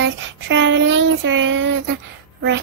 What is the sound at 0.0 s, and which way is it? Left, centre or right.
Child singing, right.